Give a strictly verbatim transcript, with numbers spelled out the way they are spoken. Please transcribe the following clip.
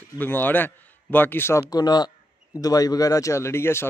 बीमार है, बाकी सबको ना दवाई वगैरह चल रही है सब।